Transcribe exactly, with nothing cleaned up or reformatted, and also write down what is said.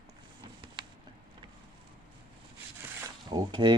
โอเค